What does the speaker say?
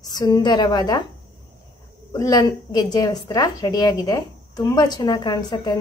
ಸುಂದರವಾದ ಉಲ್ಲನ್ ಗೆಜ್ಜೆ ವಸ್ತ್ರ ರೆಡಿಯಾಗಿದೆ. ತುಂಬ ಚೆನ್ನಾಗಿ ಕಾಣಿಸುತ್ತೆ.